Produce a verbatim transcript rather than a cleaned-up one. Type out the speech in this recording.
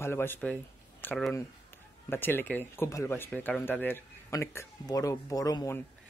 ভালোবাসবে কারণ, বা ছেলেকে খুব ভালোবাসবে, কারণ তাদের অনেক বড় বড় মন।